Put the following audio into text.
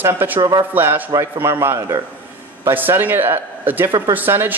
Temperature of our flash right from our monitor. By setting it at a different percentage.